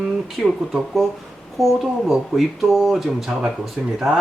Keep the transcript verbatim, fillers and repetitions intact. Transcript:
키울 것도 없고 코도 뭐 없고 입도 지금 작업할 거 없습니다.